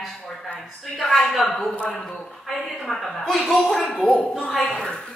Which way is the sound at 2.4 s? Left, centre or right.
Centre.